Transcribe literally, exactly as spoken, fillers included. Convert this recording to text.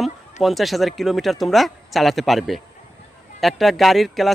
পঞ্চাশ হাজার কিলোমিটার তোমরা চালাতে পারবে। একটা গাড়ির ক্লাচ।